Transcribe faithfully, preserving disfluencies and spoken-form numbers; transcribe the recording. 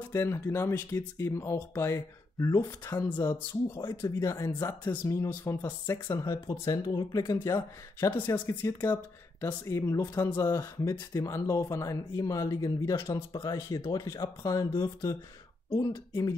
Denn dynamisch geht's eben auch bei Lufthansa zu. Heute wieder ein sattes Minus von fast sechs Komma fünf Prozent. Und rückblickend, ja, ich hatte es ja skizziert gehabt, dass eben Lufthansa mit dem Anlauf an einen ehemaligen Widerstandsbereich hier deutlich abprallen dürfte und im